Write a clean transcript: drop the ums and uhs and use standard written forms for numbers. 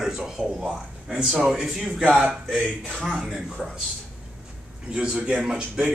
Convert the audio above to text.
A whole lot. And so if you've got a continent crust, which is again much bigger.